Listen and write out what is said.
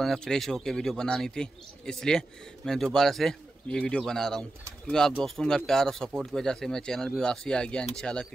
Fresh होकर video बनानी थी, इसलिए मैं दोबारा से ये वीडियो बना रहा हूँ, क्योंकि आप दोस्तों का प्यार और सपोर्ट की वजह से मैं चैनल भी वापसी आ गया। इंशाल्लाह।